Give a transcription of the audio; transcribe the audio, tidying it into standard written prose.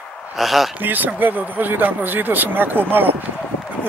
Aha. Nisam gledao da ozidam, ozidao sam onako malo. Da